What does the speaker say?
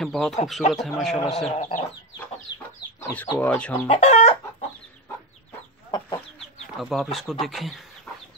बहुत खूबसूरत है माशाल्लाह से। इसको आज हम, अब आप इसको देखें।